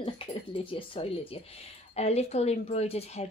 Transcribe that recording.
Look at Lydia, sorry Lydia. A little embroidered head.